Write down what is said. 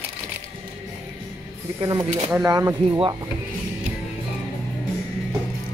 Hindi ka na kailangan maghiwa.